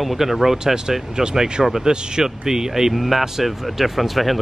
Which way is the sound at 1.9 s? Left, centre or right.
Right.